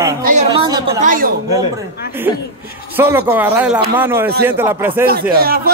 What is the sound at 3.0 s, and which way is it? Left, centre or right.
Speech, centre.